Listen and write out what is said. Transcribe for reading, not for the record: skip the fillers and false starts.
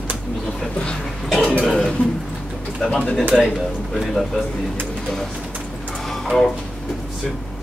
Vous en faites. Sur la vente de détail, là, vous prenez la place des e-commerce. Alors, c'est